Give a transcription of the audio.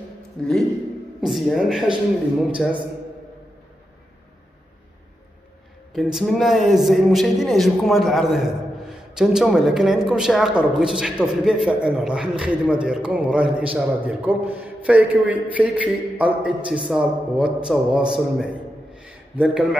اللي مزيان، حجم اللي ممتاز. كنتمنى يا أعزائي المشاهدين يعجبكم هذا العرض هذا. حتى نتوما الا كان عندكم شي عقار وبغيتو تحطوه في البيع فأنا راه الخدمة ديالكم وراه الإشارة ديالكم، فيكفي الاتصال والتواصل معي. إذا كان.